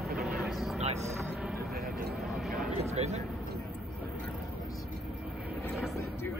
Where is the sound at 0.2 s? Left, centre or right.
Centre.